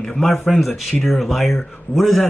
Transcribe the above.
If my friend's a cheater or liar, what does that